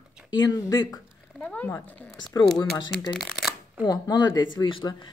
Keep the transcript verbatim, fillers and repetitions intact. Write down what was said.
Індик. Давай. Ма- Спробуй, Машенька. О, молодець, вийшло.